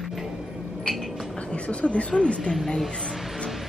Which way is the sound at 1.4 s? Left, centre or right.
Left.